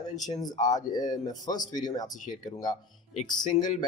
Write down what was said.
Dimensions आज मैं first video में आपसे शेयर करूंगा एक सिंगल।